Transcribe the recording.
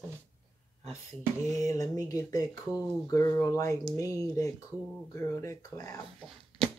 I see, yeah, let me get that cool girl like me, that cool girl, that clever.